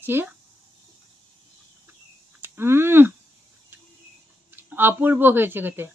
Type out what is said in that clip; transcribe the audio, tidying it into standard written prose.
অপূর্ব হয়েছে খেতে।